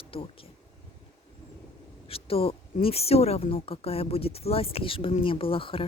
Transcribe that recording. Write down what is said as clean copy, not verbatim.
Токе, что не все равно, какая будет власть, лишь бы мне было хорошо.